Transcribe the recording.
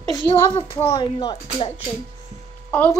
If you have a Prime like collection, I